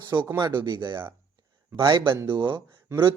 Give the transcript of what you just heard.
શોકમાં ડૂબી ગયા. ભાઈ બંધુઓ મૃત્યુ.